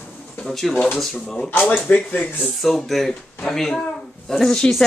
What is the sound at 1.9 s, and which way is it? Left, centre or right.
Speech, left.